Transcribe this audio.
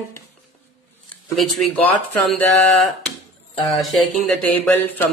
Which we got from the shaking the table from